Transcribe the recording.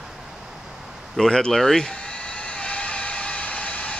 Go ahead, Larry.